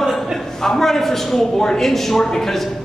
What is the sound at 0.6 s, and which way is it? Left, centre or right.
A man's voice, centre.